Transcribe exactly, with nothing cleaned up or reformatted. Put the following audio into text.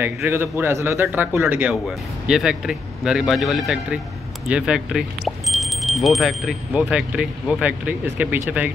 Factory का तो पूरा ऐसा लगता है ट्रक उलट गया हुआ है। ये फैक्ट्री, घर के बाजू वाली फैक्ट्री, ये फैक्ट्री, वो फैक्ट्री, वो फैक्ट्री, वो फैक्ट्री, इसके पीछे फैक्ट्री।